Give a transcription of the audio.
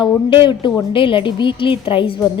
One day விட்டு one day இல்லாட்டி weekly thrice வந்து.